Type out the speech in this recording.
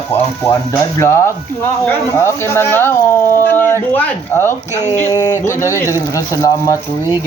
Ako ang kuanday vlog. Okay, mga on. Buwan. Okay. Kaya dali salamat uy.